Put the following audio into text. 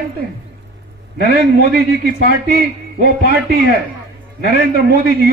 जानते हैं। नरेंद्र मोदी जी की पार्टी वो पार्टी है, नरेंद्र मोदी जी।